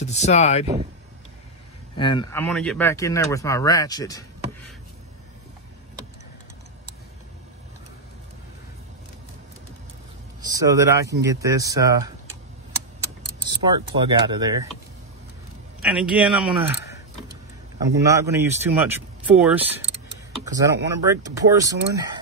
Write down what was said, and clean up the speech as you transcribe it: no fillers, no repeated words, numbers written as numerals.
To the side, and I'm gonna get back in there with my ratchet. So that I can get this spark plug out of there. And again, I'm not gonna use too much force because I don't want to break the porcelain.